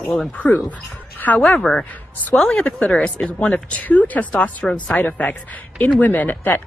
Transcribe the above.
Will improve. However, swelling of the clitoris is one of two testosterone side effects in women that